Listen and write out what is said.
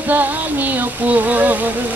Dal mio cuore.